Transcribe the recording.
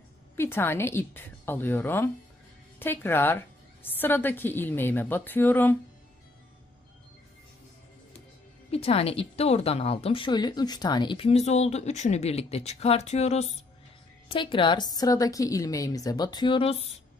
Bir tane ip alıyorum. Tekrar sıradaki ilmeğime batıyorum. Bir tane ip de oradan aldım. Şöyle 3 tane ipimiz oldu. Üçünü birlikte çıkartıyoruz. Tekrar sıradaki ilmeğimize batıyoruz.